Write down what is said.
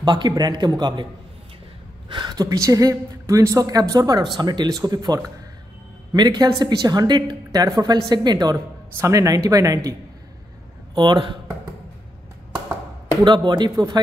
बाकी ब्रांड के मुकाबले। तो पीछे है twin shock absorber और सामने टेलीस्कोपिक फॉर्क। मेरे ख्याल से पीछे 100 tyre profile segment और सामने 90/90 और पूरा बॉडी प्रोफाइल।